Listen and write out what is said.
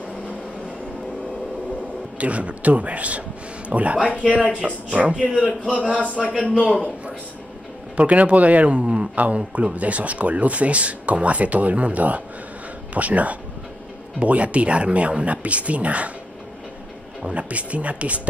Turbers. Hola. Why can't I just check into the clubhouse like a normal person? ¿Por qué no puedo ir a un club de esos con luces como hace todo el mundo? Pues no. Voy a tirarme a una piscina. A una piscina que está